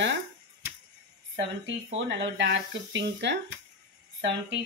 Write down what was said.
74, நல்ல ஒரு torque pink. 70.